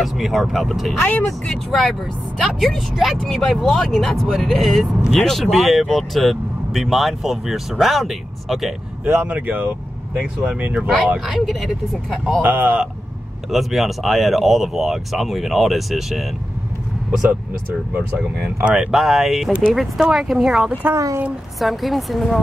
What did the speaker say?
Gives me heart palpitations. I am a good driver. Stop. You're distracting me by vlogging. That's what it is. You should be able to be mindful of your surroundings. Okay, I'm gonna go. Thanks for letting me in your vlog. I'm gonna edit this and cut all of this out. Let's be honest, I edit all the vlogs, so I'm leaving all this ish in. What's up, Mr. Motorcycle Man? All right, bye. My favorite store. I come here all the time. So I'm craving cinnamon rolls.